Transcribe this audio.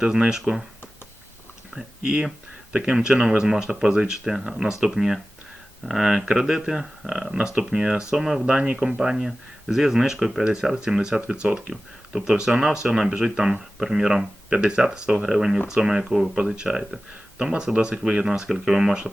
Знижку. І таким чином ви зможете позичити наступні кредити, наступні суми в даній компанії зі знижкою 50-70%. Тобто всього-навсього набіжить там, приміром, 50-100 гривень від суми, яку ви позичаєте. Тому це досить вигідно, оскільки ви можете.